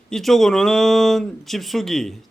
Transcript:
이쪽으로는 집수기.